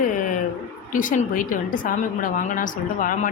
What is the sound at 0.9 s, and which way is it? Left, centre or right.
Speech, left.